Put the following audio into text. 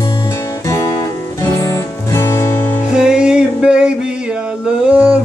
Hey baby, I love.